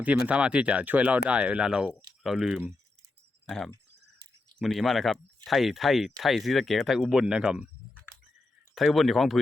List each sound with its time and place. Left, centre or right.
0.0 s speech: centre
4.6 s speech: centre
8.7 s speech: centre